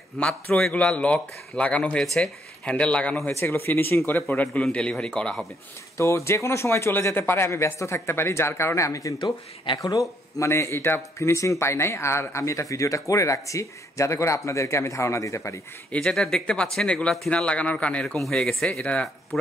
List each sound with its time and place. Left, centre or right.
0.2 s speech: centre
3.3 s a man's voice: left
4.7 s speech: centre
5.9 s speech: left
11.0 s speech: left
16.0 s speech: centre
18.1 s speech: centre